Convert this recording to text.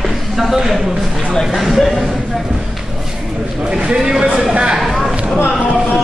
Continuous attack. Come on, Marco.